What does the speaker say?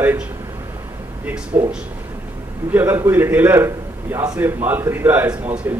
The exports, क्योंकि अगर कोई रिटेलर यहाँ से माल खरीद रहा है स्मॉल स्केल।